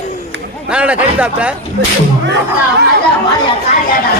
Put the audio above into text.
நான் என்ன கறி சாப்பிட்டேன்? வாடியா, காரியாடா.